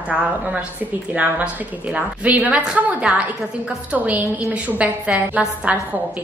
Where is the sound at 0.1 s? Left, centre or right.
Centre.